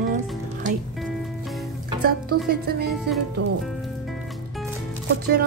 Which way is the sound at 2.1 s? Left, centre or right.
Right.